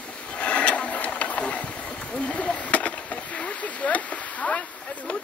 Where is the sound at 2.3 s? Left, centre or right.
Left.